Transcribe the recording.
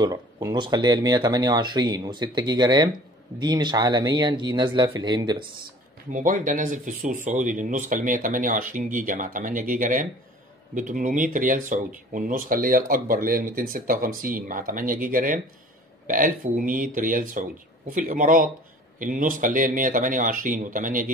دولار، والنسخة اللي هي ال 128 و6 جيجا RAM دي مش عالميا، دي نازلة في الهند بس. الموبايل ده نازل في السوق السعودي للنسخة ال 128 جيجا مع 8 جيجا RAM ب 800 ريال سعودي، والنسخة اللي هي الأكبر اللي هي ال 256 مع 8 جيجا RAM ب 1100 ريال سعودي. وفي الإمارات النسخة اللي هي ال 128 و8.